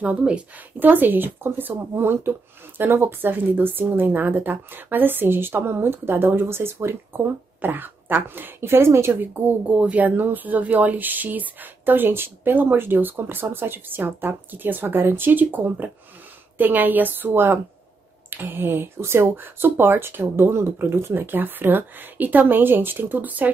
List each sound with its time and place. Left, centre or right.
0.7 s speech: right
9.2 s speech: right